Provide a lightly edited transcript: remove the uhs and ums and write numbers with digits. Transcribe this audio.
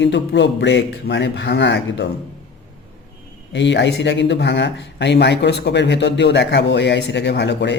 কিন্তু পুরো ব্রেক, মানে ভাঙা একদম। এই আইসিটা কিন্তু ভাঙা। আমি মাইক্রোস্কোপের ভেতর দিয়েও দেখাবো এই আইসিটাকে ভালো করে।